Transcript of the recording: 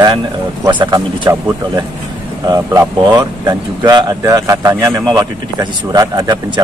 Kuasa kami dicabut oleh pelapor, dan juga ada katanya memang waktu itu dikasih surat ada.